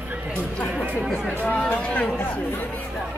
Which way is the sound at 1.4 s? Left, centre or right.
Left.